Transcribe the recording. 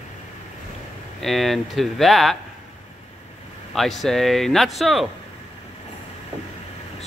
And to that, I say, not so.